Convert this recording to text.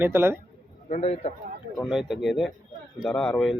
ఈతలు అది? రెండో ఈత. రెండో ఈత గేదె, ధర 60,000.